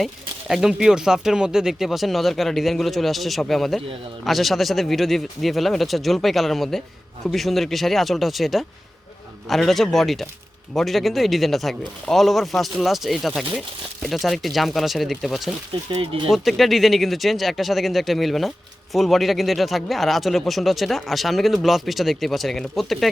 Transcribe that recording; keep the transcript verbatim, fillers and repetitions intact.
একদম পিওর সফটের মধ্যে দেখতে পাচ্ছেন নজর কাড়া ডিজাইনগুলো চলে আসছে শপে আমাদের। আসার সাথে সাথে ভিডিও দিয়ে দিয়ে ফেললাম। এটা হচ্ছে জলপাই কালারের মধ্যে খুবই সুন্দর একটি শাড়ি। আঁচলটা হচ্ছে এটা, আর এটা হচ্ছে বডিটা। বডিটা কিন্তু এই ডিজাইনটা থাকবে all over, first to last এটা থাকবে। এটা হচ্ছে আরেকটি জাম কালার শাড়ি দেখতে পাচ্ছেন। প্রত্যেকটা ডিজাইনই কিন্তু চেঞ্জ, একটার সাথে কিন্তু একটা মিলবে না। ফুল বডিটা কিন্তু এটা থাকবে, আর আঁচলের পোর্শনটা হচ্ছে এটা, আর সামনে কিন্তু ব্লাউজ পিসটা দেখতে পাচ্ছেন এখানে প্রত্যেকটা।